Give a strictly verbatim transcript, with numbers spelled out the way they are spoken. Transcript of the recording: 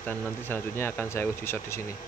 Dan nanti selanjutnya akan saya uji short di sini.